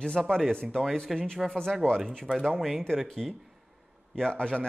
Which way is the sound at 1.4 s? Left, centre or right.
Centre.